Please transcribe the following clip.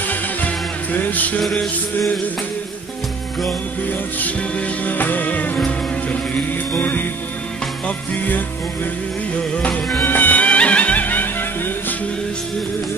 Teshereste galbi ačhivena, tani bori avdive ovela. Teshereste.